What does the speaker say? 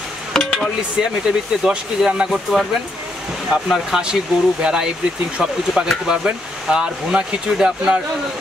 চল্লিশ সেম, এটার ভিতরে 10 কেজি রান্না করতে পারবেন। আপনার খাসি, গরু, ভেড়া, এভরিথিং সব কিছু পাকাইতে পারবেন। আর ভুনা খিচুড়িটা আপনার।